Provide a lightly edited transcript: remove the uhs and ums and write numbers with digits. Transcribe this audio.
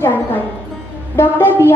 जानकारी। Doctor B.